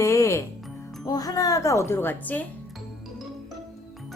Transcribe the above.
하나가 어디로 갔지?